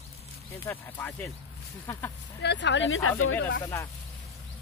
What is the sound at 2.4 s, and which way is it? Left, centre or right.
Speech, left.